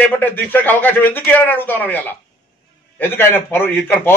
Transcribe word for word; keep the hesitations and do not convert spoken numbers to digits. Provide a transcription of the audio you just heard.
చేపట్టే దీక్షకు అవకాశం ఎందుకు ఇవ్వాలని అడుగుతున్నాం. ఇలా ఎందుకు ఆయన పరు ఇక్కడ.